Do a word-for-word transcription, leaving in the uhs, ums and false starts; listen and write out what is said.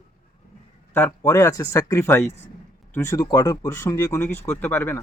তারপরে আছে স্যাক্রিফাইস। তুমি শুধু কঠোর পরিশ্রম দিয়ে কোনো কিছু করতে পারবে না।